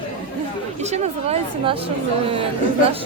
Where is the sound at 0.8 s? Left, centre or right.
Right.